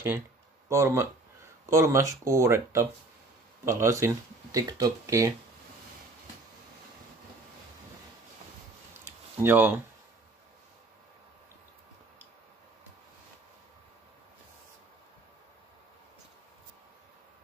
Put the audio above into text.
3.6. Palasin TikTokiin. Joo.